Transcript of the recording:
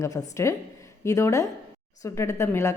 First இதோட சுட்டெடுத்த மிளகாய்.